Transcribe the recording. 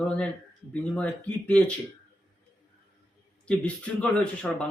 আন্দোলনের বিনিময়ে কি পেয়েছে, কি বিশৃঙ্খল হয়েছে সারা।